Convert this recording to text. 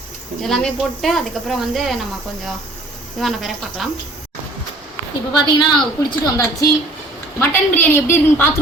எல்லாமே போட்டு அதுக்கப்புறம் வந்து நம்ம கொஞ்சம் இதுவான பிறகு பார்க்கலாம். இப்போ பார்த்தீங்கன்னா நாங்கள் குளிச்சுட்டு வந்தாச்சு. மட்டன் பிரியாணி எப்படி இருக்குன்னு பார்த்து.